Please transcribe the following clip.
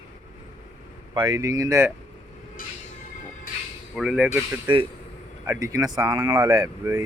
പൈലിങ്ങിൻ്റെ ഉള്ളിലേക്ക് ഇട്ടിട്ട് അടിക്കുന്ന സാധനങ്ങളല്ലേ.